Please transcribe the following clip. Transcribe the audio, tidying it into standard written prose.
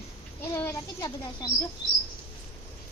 Aloe vera કેટલા બધા છે આમ જો.